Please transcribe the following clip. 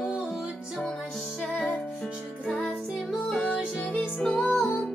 Dans ma chair, je grave tes mots, je vise mon.